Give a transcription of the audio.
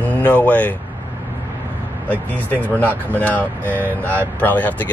No way. Like, these things were not coming out, and I probably have to get